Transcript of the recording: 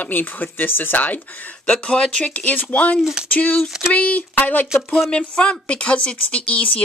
Let me put this aside. The card trick is 1, 2, 3. I like to put them in front because it's the easiest.